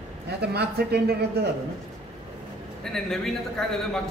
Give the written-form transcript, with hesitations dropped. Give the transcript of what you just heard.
नाही, आता मागचं टेंडर रद्द झालं ना? नाही नाही, नवीन आता काय झालं मागच्या.